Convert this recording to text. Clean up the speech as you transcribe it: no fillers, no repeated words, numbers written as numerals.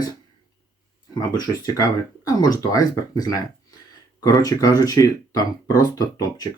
Мабуть, щось цікаве. А може, то айсберг, не знаю. Коротше кажучи, там просто топчик.